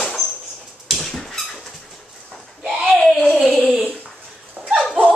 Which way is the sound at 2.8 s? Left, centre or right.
Centre.